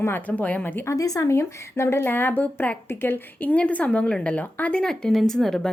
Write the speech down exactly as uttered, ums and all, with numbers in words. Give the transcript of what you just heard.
മാത്രം പോയാൽ മതി. അതേസമയം നമ്മുടെ ലാബ്, പ്രാക്ടിക്കൽ ഇങ്ങനത്തെ സംഭവങ്ങളുണ്ടല്ലോ, അതിന് അറ്റൻഡൻസ് നിർബന്ധം.